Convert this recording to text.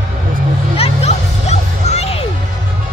That dog's still flying!